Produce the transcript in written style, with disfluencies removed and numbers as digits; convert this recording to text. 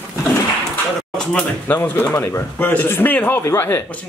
Where the fuck's money? No one's got the money, bro. Where is it? It's just me and Harvey right here. What's your